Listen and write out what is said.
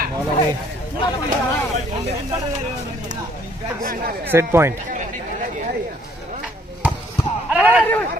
Set point.